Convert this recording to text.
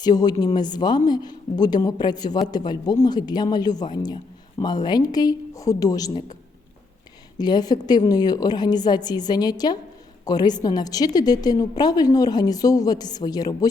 Сьогодні ми з вами будемо працювати в альбомах для малювання «Маленький художник». Для ефективної організації заняття корисно навчити дитину правильно організовувати своє робоче.